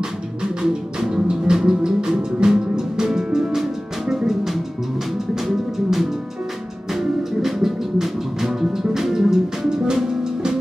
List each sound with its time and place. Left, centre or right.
1.2 s music: centre